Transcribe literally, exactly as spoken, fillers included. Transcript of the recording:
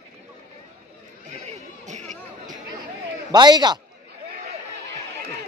ಬಾ ಈಗ.